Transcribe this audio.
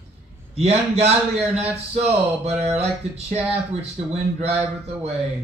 The ungodly are not so, but are like the chaff which the wind driveth away.